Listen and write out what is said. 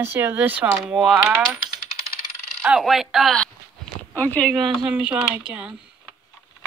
Let's see if this one works. Oh, wait. Okay, guys, let me try again.